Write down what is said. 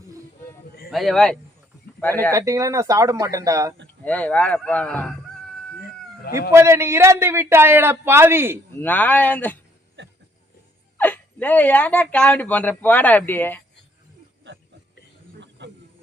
வை வாய். எனக்கு கட்டிங்களா நான் சாப்பிட மாட்டேன்டா. ஏய் வாடா போலாம். இப்போதே நீ இறந்து விட்டாயடா பாவி. நான் எந்த டேய் ஏன்டா காமெடி பண்ற? போடா இப்படி.